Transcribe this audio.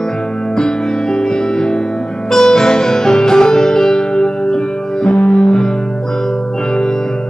(no speech)